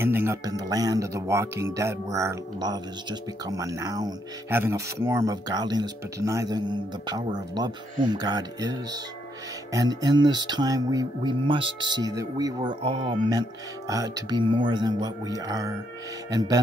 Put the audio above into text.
Ending up in the land of the walking dead, where our love has just become a noun, having a form of godliness but denying the power of love, whom God is. And in this time, we must see that we were all meant to be more than what we are. And Ben